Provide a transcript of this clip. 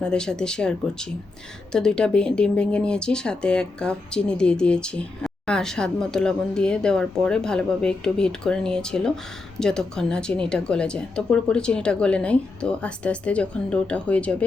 আপনাদের সাথে শেয়ার করছি। তো দুইটা ডিম ভেঙে নিয়েছি, সাথে 1 কাপ চিনি দিয়ে দিয়েছি আর স্বাদ মতো লবণ দিয়ে দেওয়ার পরে ভালোভাবে একটু ভিট করে নিয়েছিল যতক্ষণ না চিনিটা গলে যায়। তো পুরোপুরি চিনিটা গলে নাই, তো আস্তে আস্তে যখন ডোটা হয়ে যাবে।